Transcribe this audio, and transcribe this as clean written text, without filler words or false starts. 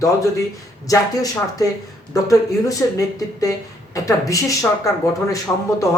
দল যদি জাতীয় স্বার্থে ডক্টর ইউনূসের নেতৃত্বে একটা বিশেষ সরকার গঠনে সম্মত হয়।